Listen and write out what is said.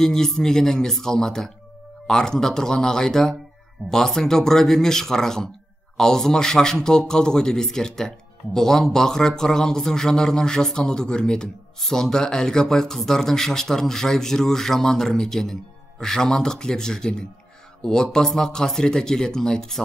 Естімеген әңгімесі қалмады. Артында тұрған ағай да: «Басыңды бұра бермеші, қарағым, аузыма шашың толып қалды ғой», – деп ескертті. Бұған бақырайып қараған қыздың жанарынан жасқануды көрмедім. Сонда әлгі апай қыздардың шаштарын жайып жүруі жаман ырым екенін, жамандық тілеп жүргенін, отбасына қасірет әкелетінін айтып салды.